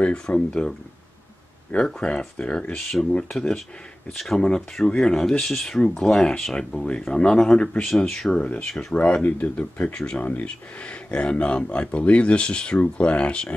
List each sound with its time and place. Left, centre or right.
0.0 s speech: left
1.8 s speech: centre
8.9 s speech: left